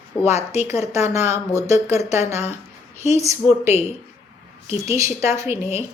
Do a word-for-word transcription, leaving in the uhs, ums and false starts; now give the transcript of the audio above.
वाती करताना, मोदक करताना हीच बोटे किती शिताफीने.